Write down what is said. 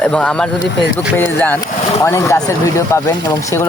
এবং আমার যদি ফেসবুক পেজে যান, অনেক গাছের ভিডিও পাবেন এবং সেগুলো।